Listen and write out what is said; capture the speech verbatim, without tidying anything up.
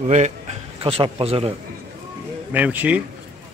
Ve kasap pazarı mevkii.